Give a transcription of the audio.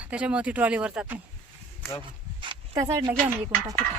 त्याच्यामुळे ती ट्रॉलीवर जात नाही. त्या साईडनं घ्या, मी इकडून टाकते.